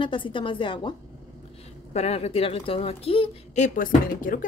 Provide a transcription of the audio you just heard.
Una tacita más de agua para retirarle todo aquí. Y pues miren, quiero que